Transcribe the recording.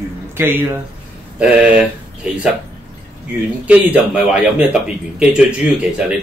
玄機啦？其實玄機就唔係話有咩特別玄機，最主要其實你。